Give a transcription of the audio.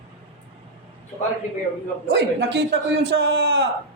So currently, Mayor, you have no Uy, nakita ko yun sa.